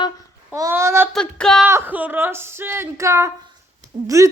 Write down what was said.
Вона така хорошенька.